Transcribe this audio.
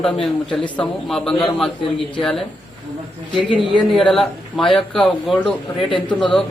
మేము చెల్లిస్తాము. మా బంగారం మాకు తిరిగి ఇచ్చేయాలి. తిరిగి ఇయ్యని ఎడల మా యొక్క గోల్డ్ రేట్ ఎంత ఉన్నదో.